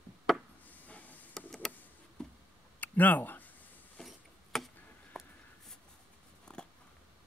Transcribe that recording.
Now,